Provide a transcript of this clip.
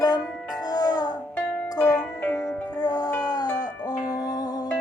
ล้ำค่า ของ พระอง